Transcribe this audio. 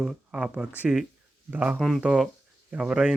ఆ పక్షి దాహంతో ఎవరైనా.